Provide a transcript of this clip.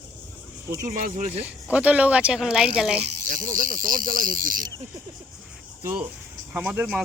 প্রচুর মাছ ধরেছে। কত লোক আছে এখন লাইট জ্বালায়। এখনো দেখ না, টর্চ জ্বালায় ধরতেছে। তো আমাদের মাছ।